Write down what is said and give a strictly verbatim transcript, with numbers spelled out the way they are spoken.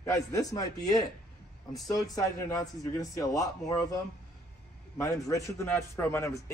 Guys, this might be it. I'm so excited to announce these. You're gonna see a lot more of them. My name's Richard the Mattress Pro. My number is